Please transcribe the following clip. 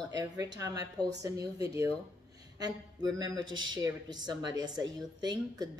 Every time I post a new video, and remember to share it with somebody else that you think could